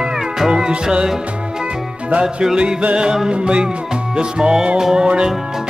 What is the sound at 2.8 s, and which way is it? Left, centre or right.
Music, right.